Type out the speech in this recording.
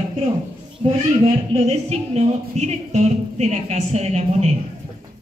Bolívar lo designó director de la Casa de la Moneda.